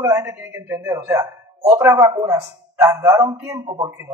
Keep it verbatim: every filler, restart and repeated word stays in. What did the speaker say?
Que la gente tiene que entender. O sea, otras vacunas tardaron tiempo porque no.